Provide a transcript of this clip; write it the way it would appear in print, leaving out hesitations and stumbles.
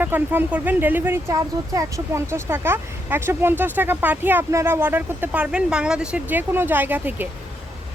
Confirm করবেন। Delivery charge হচ্ছে 150 টাকা। 150 টাকা পাঠিয়ে আপনারা অর্ডার করতে পারবেন বাংলাদেশের যে কোনো জায়গা থেকে।